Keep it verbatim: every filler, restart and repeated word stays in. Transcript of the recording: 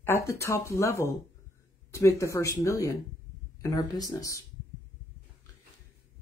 At the top level to make the first million in our business.